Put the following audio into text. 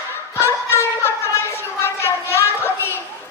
फक्त आणि फक्त माझ्या शिवबांच्या हृदयात होती.